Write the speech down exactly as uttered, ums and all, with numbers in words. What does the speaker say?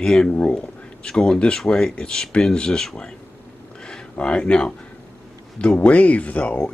Hand rule. It's going this way, it spins this way. All right, now the wave though